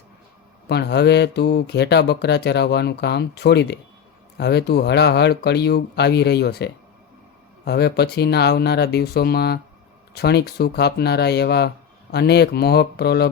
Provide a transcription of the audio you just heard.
પણ હવે તું ઘેટા બકરા ચરાવવાનું કામ છોડી દે. હવે તું હળાહળ કળિયુગ આવી રહ્યો છે. હવે પછીના આવનારા દિવસોમાં ક્ષણિક સુખ આપનારા એવા અનેક મોહક પ્રલોભ.